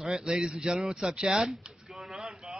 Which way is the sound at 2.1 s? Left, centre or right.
Centre.